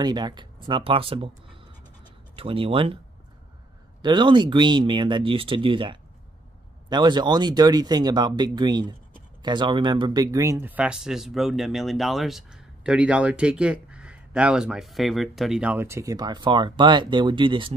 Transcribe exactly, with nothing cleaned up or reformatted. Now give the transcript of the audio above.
Money back. It's not possible. twenty-one. There's only Green, man, that used to do that. That was the only dirty thing about Big Green. You guys all remember Big Green? The fastest road to a million dollars? thirty dollar ticket. That was my favorite thirty dollar ticket by far. But they would do this.